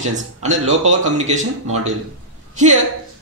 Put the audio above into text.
And a low power communication module. Here,